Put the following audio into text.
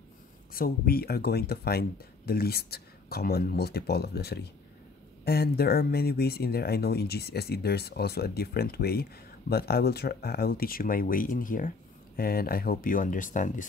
So we are going to find the least common multiple of the 3. And there are many ways in there. I know in GCSE there's also a different way, but I will teach you my way in here, and I hope you understand this.